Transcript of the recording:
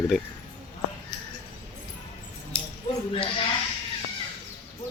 இருக்குது.